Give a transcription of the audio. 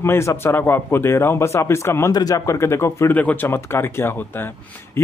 मैं इस अप्सरा को आपको दे रहा हूं, बस आप इसका मंत्र जाप करके देखो, फिर देखो चमत्कार क्या होता है।